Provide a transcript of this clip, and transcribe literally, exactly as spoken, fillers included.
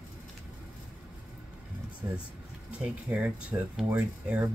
And it says, take care to avoid air.